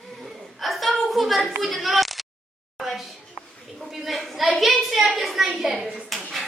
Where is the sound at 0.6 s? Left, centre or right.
Centre.